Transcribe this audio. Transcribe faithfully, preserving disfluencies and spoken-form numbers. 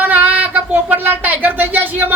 આ કે પોપટલાલ ટાઈગર થઈ ગયા છીએ.